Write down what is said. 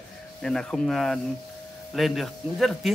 Nên là không lên được, cũng rất là tiếc.